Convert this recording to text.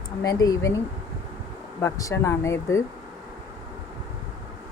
അമ്മേന്റെ ഈവനിങ് ഭക്ഷണമാണ് ഇത്.